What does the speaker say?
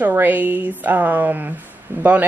Rays Bon.